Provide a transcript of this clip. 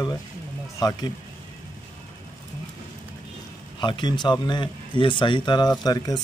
हाकिम साहब ने ये सही तरह तरीके।